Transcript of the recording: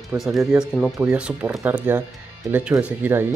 Pues había días que no podía soportar ya el hecho de seguir ahí.